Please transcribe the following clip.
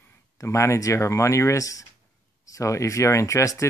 to manage your money risk. So if you're interested